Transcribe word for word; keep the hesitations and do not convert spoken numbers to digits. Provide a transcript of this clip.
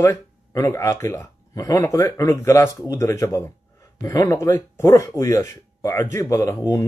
Cunug caaqil ah. Muxuu noqday? Cunug galaaska ugu darajo badan. Muxuu noqday? Qurux uu yeeshay oo cajiib badan ah. Wuu.